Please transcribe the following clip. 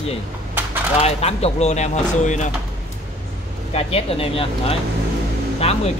Gì? Rồi 80 luôn em, hơi xui nè. Ca chết anh em nha. Đấy. 80.